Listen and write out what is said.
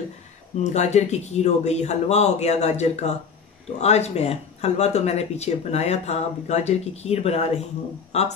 गाजर की खीर हो गई, हलवा हो गया गाजर का। तो आज मैं हलवा तो मैंने पीछे बनाया था, अब गाजर की खीर बना रही हूँ। आप।